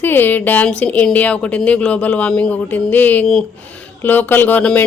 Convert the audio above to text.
Dams in India ఒకటి ఉంది, global warming ఒకటి ఉంది, లోకల్ గవర్నమెంట్.